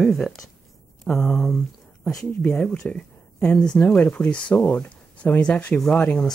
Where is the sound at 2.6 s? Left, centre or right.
Centre.